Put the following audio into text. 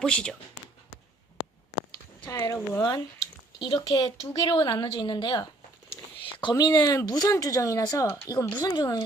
보시죠. 자, 여러분, 이렇게 두 개로 나눠져 있는데요. 거미는 무선 조정이라서 이건 무선 조정.